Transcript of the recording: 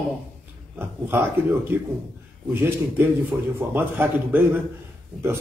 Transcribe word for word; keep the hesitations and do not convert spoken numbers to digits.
O hack meu aqui com, com gente que entende de informática, hack do bem, né? Um pessoal.